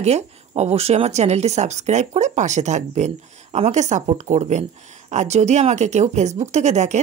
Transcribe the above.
অবশ্যই আমার চ্যানেলটি সাবস্ক্রাইব করে পাশে থাকবেন, আমাকে সাপোর্ট করবেন। আর যদি আমাকে কেউ ফেসবুক থেকে দেখেন।